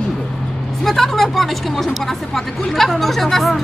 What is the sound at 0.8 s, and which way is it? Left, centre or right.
Speech, centre.